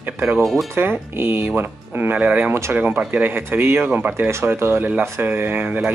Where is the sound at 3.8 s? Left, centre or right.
Right.